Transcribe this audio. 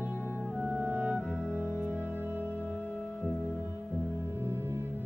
(no speech)